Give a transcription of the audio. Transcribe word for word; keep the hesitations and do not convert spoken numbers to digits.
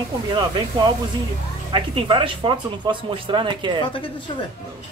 Combina, ó, vem com um álbumzinho. Aqui tem várias fotos, eu não posso mostrar, né? Que é. Falta aqui, deixa eu ver.